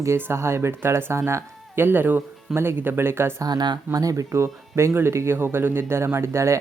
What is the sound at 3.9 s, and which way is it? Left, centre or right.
Speech, right.